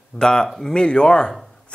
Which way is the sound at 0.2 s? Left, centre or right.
Centre.